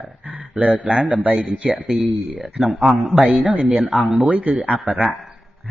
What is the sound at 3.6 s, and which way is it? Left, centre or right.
A man's voice, right.